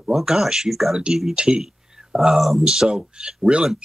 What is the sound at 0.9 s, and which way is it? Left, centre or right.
Speech, centre.